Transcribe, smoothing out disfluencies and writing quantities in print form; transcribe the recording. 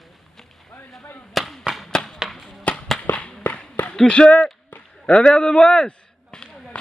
Touché. Un verre de moins.